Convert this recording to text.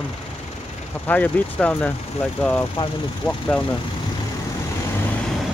Pattaya Beach down there, like a 5 minutes walk down there.